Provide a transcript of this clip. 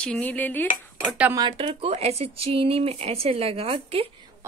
चीनी ले लिए और टमाटर को ऐसे चीनी में ऐसे लगा के।